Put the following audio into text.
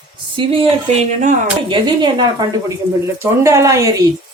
Severe பெயின்னா எதுன்னு என்னால் கண்டுபிடிக்க முடியல. தொண்டெல்லாம் எரியுது.